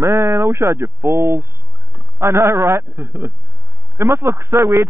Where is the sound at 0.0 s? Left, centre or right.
Right.